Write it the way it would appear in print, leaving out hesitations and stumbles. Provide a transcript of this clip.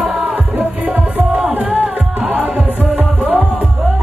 Yuk kita.